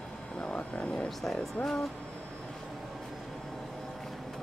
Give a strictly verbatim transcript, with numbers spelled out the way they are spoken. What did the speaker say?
And I'll walk around the other side as well.